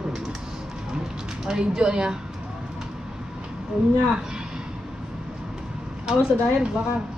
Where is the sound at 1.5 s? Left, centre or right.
Centre.